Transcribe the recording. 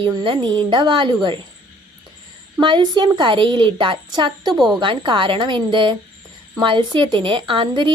നീണ്ട വാലുകൾ. മത്സ്യം കരയിലിട്ടാൽ ചത്തുപോകാൻ കാരണമെന്ത്? മത്സ്യത്തിന്.